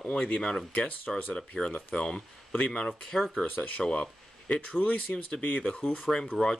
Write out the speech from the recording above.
Only the amount of guest stars that appear in the film, but the amount of characters that show up. It truly seems to be the Who Framed Roger.